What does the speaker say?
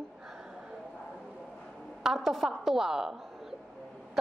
Artefaktual.